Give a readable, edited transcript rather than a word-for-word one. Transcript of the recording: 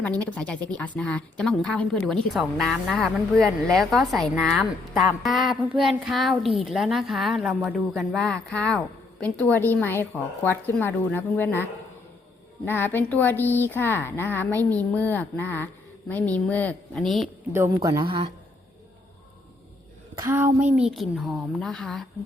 วันนี้แม่ตุ๊กสายใจเซ็กซี่อัสนะคะจะมาหุงข้าวให้เพื่อนๆดูอันนี้คือสองน้ำนะคะเพื่อนๆแล้วก็ใส่น้ำตามเพื่อนๆข้าวดีดแล้วนะคะ เรามาดูกันว่าข้าวเป็นตัวดีไหมขอควัดขึ้นมาดูนะเพื่อนๆนะ นะคะเป็นตัวดีค่ะนะคะ ไม่มีเมือกนะคะ ไม่มีเมือก อันนี้ดมก่อนนะคะ ข้าวไม่มีกลิ่นหอมนะคะ